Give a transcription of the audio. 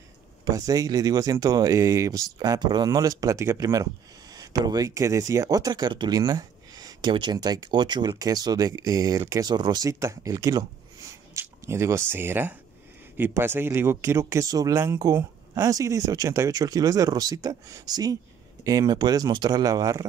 Pasé y le digo, siento, pues, perdón, no les platiqué primero. Pero veí que decía otra cartulina que 88 el queso Rosita, el kilo. Y digo, ¿será? Y pasé y le digo, quiero queso blanco. Ah, sí, dice 88 el kilo. ¿Es de Rosita? Sí. ¿Me puedes mostrar la barra?